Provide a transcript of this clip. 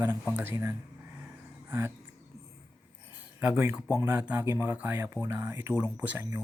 Ng Pangasinan. At gagawin ko po ang lahat na aking makakaya po na itulong po sa inyo.